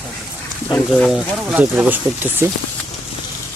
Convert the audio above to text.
আমরা ভিতরে প্রবেশ করতেছি।